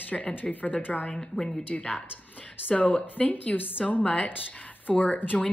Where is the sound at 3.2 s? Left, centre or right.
Left.